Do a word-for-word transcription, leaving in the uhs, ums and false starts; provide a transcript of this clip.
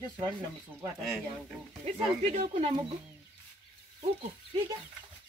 Hiyo suruali inamsumbua hata Eh. yangu. Wilson, piga huku na mguu. Huku, piga.